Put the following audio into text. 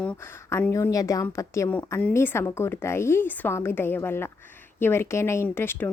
అన్యోన్య దాంపత్యము అన్నీ సమకూరుతాయి స్వామి దయ వల్ల. ఎవరికైనా ఇంట్రెస్ట్.